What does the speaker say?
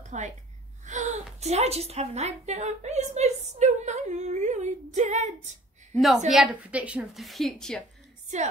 Like, did I just have a nightmare? Is my snowman really dead? No, he had a prediction of the future. So.